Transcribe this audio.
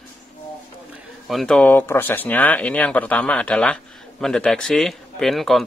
Untuk prosesnya, ini yang pertama adalah mendeteksi pin.